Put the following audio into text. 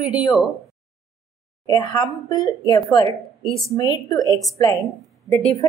Video, a humble effort is made to explain the different